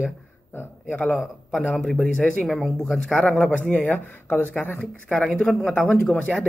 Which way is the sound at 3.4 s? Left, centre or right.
Left.